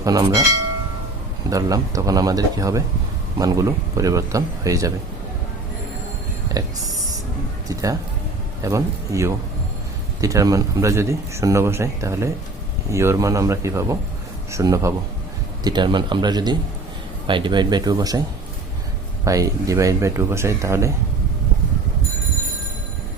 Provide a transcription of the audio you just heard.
যখন আমরা ধরলাম, তখন আমাদের কি হবে? মানগুলো পরিবর্তন হয়ে যাবে। এক্স, থিটা এবং ইউ. থিটার মান আমরা যদি শূন্য বসাই, তাহলে ইউর মান আমরা কি পাবো? শূন্য পাবো। থিটার মান আমরা যদি পাই divide by two বসাই, পাই divide by two বসাই, তাহলে।